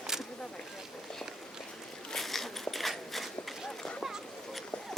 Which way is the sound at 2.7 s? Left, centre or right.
Centre.